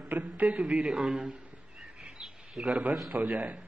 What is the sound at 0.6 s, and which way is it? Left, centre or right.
Speech, right.